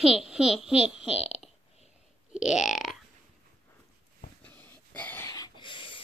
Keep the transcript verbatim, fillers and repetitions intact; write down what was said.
Yeah.